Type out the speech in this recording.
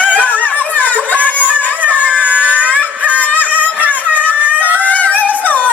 ของบริษัททุกท่านเลยนะคะ สว